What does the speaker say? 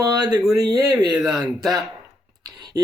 ಗುರಿಯೇ ವೇದಾಂತ.